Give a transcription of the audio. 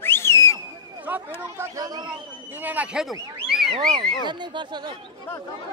सब हिँडौँ त तिनीहरूलाई खेदौँ। हो, खेद्नै पर्छ।